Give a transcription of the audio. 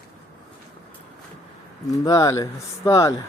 Далі, сталь.